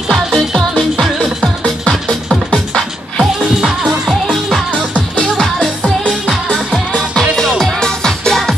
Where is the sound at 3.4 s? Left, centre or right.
Centre.